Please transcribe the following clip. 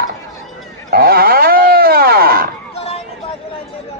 ఆహా!